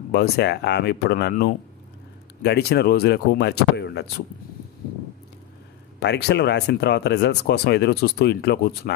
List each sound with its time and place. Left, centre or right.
0.1 s speech: left
5.9 s speech: left